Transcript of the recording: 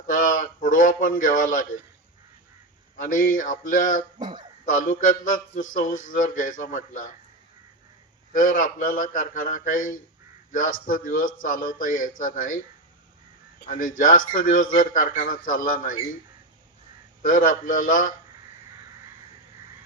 आता खोडवा पण घ्यावा लागेल आणि आपल्या तालुक्यातलाच नुसता ऊस जर घ्यायचा म्हटला तर आपल्याला कारखाना काही जास्त दिवस चालवता यायचा नाही आणि जास्त दिवस जर कारखाना चालला नाही तर आपल्याला.